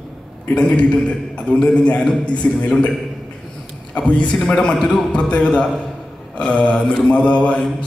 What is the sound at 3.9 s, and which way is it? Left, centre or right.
A man's voice, left.